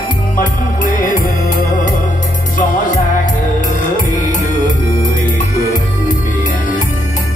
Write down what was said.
Mất quê hương, gió ra khơi đưa người vượt biển.